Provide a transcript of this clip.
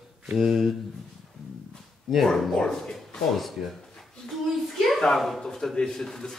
Nie wiem. Polskie. Polskie. Duńskie? Tak, bo to wtedy jeszcze.